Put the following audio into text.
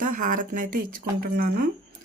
హారతినైతే ఇచ్చుకుంటున్నాను.